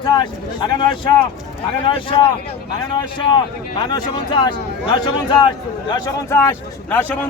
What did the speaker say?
পাকা 900, পাকা 900, পাকা 900, পাকা 950, 950, 950, 950।